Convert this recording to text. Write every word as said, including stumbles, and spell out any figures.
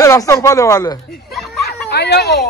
That's not funny one there. Ayo.